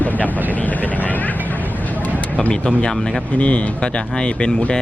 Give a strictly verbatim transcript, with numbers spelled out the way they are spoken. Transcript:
ต้มยำของที่นี่จะเป็นยังไง ก็มีต้มยำนะครับที่นี่ก็จะให้เป็นหมูแดง